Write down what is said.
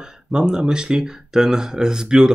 Mam na myśli ten zbiór.